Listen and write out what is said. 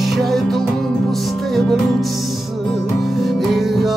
Лун пустые блюдца. И